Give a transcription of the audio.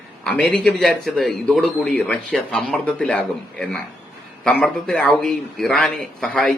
America വിചാരിച്ചത് ഇതോടുകൂടി Russia സമ്മർദ്ദത്തിലാകും എന്നാണ്. സമ്മർദ്ദത്തിലാവുകയും ഇറാനെ.